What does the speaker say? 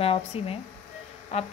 Biopsy में। आप।